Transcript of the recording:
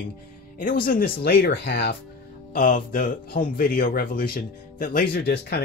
And it was in this later half of the home video revolution that Laserdisc kind